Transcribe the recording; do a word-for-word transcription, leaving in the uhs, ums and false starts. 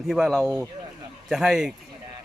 ที่ว่าเรา จะให้